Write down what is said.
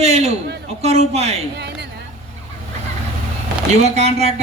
వేలు 1 రూపాయి. యువ కాంట్రాక్టర్.